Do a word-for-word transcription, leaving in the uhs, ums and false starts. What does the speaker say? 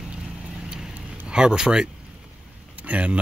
Harbor Freight, and